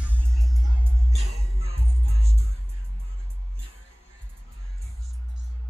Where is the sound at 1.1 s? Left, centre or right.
Centre.